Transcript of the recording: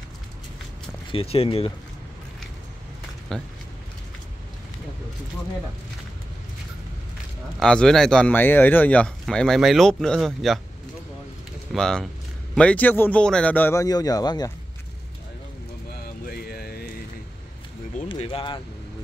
Phía trên kia rồi. Đấy. Trung Quốc hết à? À dưới này toàn máy ấy thôi nhờ, máy lốp nữa thôi nhờ. Vâng. Mấy chiếc Volvo này là đời bao nhiêu nhờ bác nhỉ? 10, 14, 13.